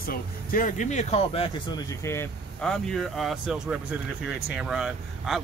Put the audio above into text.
So, Tara, give me a call back as soon as you can. I'm your sales representative here at Tameron. I